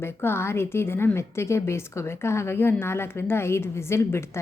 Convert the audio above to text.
ಆ ರೀತಿ ಇದನ್ನು ಮೆತ್ತಗೆ ಬೇಯಿಸ್ಕೋಬೇಕು. ಹಾಗಾಗಿ ಒಂದು 4ರಿಂದ 5 ವಿಸಿಲ್ ಬಿಡ್ತಾ.